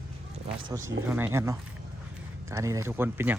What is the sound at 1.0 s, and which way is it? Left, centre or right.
Speech, centre.